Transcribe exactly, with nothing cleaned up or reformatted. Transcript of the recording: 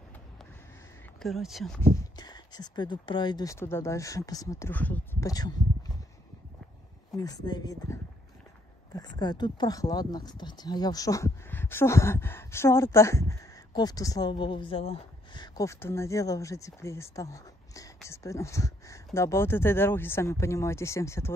Короче, сейчас пойду пройдусь туда дальше, посмотрю, что тут почем. Местные виды. Так сказать, тут прохладно, кстати. А я в шо, шо, шортах. Кофту, слава богу, взяла. Кофту надела, уже теплее стало. Сейчас пойду. Да, по вот этой дороге, сами понимаете, семьдесят восемь.